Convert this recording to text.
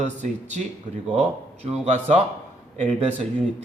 스위치, 그리고 쭉 가서 엘베서 유닛.